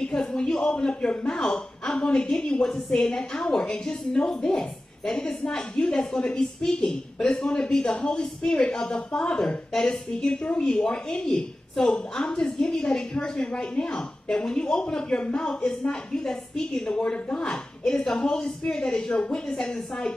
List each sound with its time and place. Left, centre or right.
0.0 s a sound: centre
0.5 s a woman's voice: centre
18.2 s a woman's voice: centre